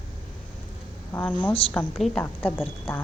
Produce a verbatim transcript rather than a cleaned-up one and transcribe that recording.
Almost complete ಆಗ್ತಾ ಬರ್ತಾ.